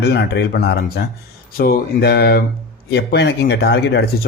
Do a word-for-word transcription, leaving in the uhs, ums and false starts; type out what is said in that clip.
நான் ட்ரெயில் பண்ண ஆரம்பித்தேன். ஸோ இந்த எப்போ எனக்கு இங்கே டார்கெட் அடிச்சிச்சோ.